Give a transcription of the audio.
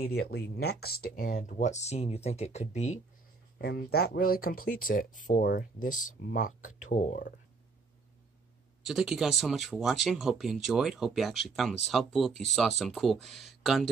Immediately next, and what scene you think it could be. And that really completes it for this MOCtor. So thank you guys so much for watching. Hope you enjoyed. Hope you actually found this helpful. If you saw some cool Gundam